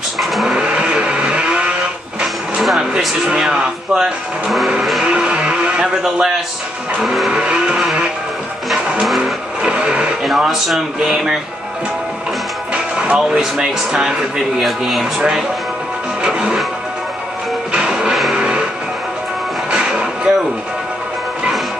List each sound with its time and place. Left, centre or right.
0.2 s vehicle: centre
0.6 s vehicle: centre
2.5 s a sound: centre
3.3 s music: centre
6.0 s speech: centre
7.0 s music: centre
9.2 s vehicle: centre
10.2 s music: centre
12.7 s music: centre
14.6 s speech: centre
16.2 s music: centre
17.7 s music: centre
19.7 s music: centre